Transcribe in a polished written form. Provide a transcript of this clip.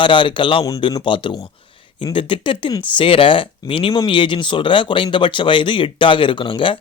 யாருக்கெல்லாம் உண்டுன்னு பார்த்துருவோம். இந்த திட்டத்தின் சேர மினிமம் ஏஜ்னு சொல்கிற குறைந்தபட்ச வயது 8ஆக இருக்கணுங்க.